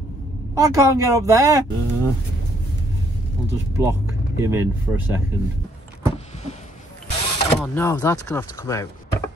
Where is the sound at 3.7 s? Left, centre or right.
Centre.